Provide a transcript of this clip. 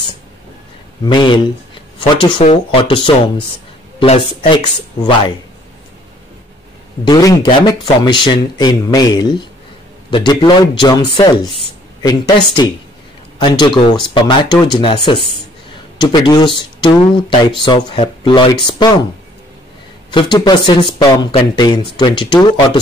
Male 44 autosomes plus XY. During gamete formation in male, the diploid germ cells in testes undergo spermatogenesis to produce two types of haploid sperm. 50% sperm contains 22 autosomes.